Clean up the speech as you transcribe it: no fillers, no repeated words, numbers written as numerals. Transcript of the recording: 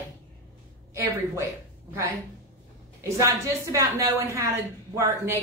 Everywhere, okay? It's not just about knowing how to work.